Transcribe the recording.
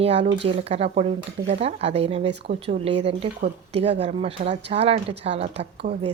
ధనియాలు జీలకర్ర పొడి ఉంటుంది కదా, అదైనా వేసుకోవచ్చు. లేదంటే కొద్దిగా గరం మసాలా చాలా అంటే చాలా తక్కువ.